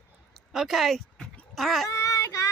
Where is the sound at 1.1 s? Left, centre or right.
Centre.